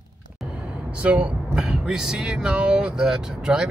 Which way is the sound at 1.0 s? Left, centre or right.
Centre.